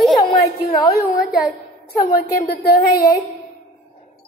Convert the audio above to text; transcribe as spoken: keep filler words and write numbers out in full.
Không ai chịu nổi luôn á trời. Sao mà kem từ từ hay vậy?